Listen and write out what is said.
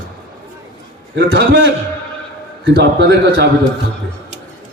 এটা থাকবেন, কিন্তু আপনাদের কাছে আবেদন থাকবে।